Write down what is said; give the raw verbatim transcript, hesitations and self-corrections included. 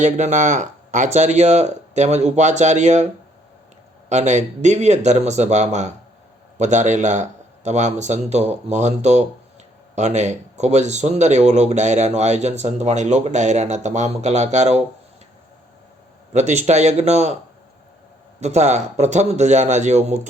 યજ્ઞના આચાર્ય તેમજ ઉપાચાર્ય અને દિવ્ય ધર્મસભામાં પધારેલા તમામ સંતો, મહંતો અને ખૂબ જ સુંદર એવો લોક ડાયરાનું આયોજન, સંતવાણી લોક ડાયરાના તમામ કલાકારો, પ્રતિષ્ઠા યજ્ઞ તથા પ્રથમ ધજાના જેઓ મુખ્ય.